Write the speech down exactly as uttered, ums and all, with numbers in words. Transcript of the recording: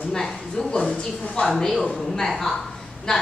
脉，如果你这幅画没有龙脉哈，那。